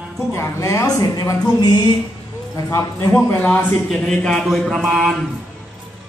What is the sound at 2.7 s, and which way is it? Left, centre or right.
Speech, left.